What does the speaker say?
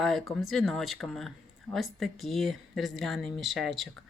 Лайком, з віночками. Ось такий різдвяний мішечок.